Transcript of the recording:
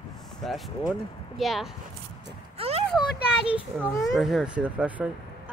Flash on? Yeah. I want to hold Daddy's phone. Right here, see the flashlight?